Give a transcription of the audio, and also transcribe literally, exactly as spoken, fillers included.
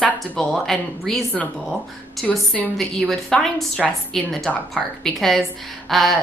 Acceptable and reasonable to assume that you would find stress in the dog park because uh,